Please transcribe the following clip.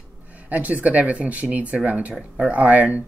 And she's got everything she needs around her. Her iron,